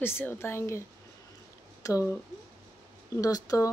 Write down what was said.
किससे बताएंगे। तो दोस्तों।